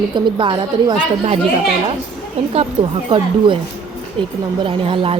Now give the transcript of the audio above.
कमीत कमी 12 तरी वाजतात भाजी कापायला, पण कापतो. हा कड्डू आहे एक नंबर आणि हा लाल.